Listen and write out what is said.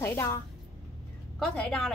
Thể đo. Có thể đo là.